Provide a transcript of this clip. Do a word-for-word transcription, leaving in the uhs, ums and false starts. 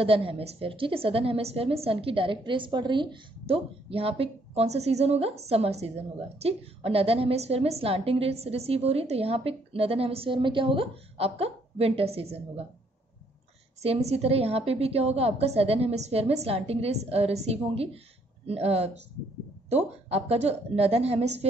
Southern hemisphere, ठीक है। Southern hemisphere में सन की डायरेक्ट रेस पड़ रही है, तो यहाँ पे कौन सा सीजन होगा? समर सीजन होगा, ठीक। और नदर्न हेमिस्फीयर में slanting race receive हो रही है, तो यहाँ पे नदर्न हेमिस्फीयर में क्या होगा? आपका विंटर सीजन होगा। सेम इसी तरह यहाँ पे भी क्या होगा? आपका सदर्न हेमिस्फीयर में slanting race receive होंगी, तो आपका जो नदर्न हेमिस्फीयर।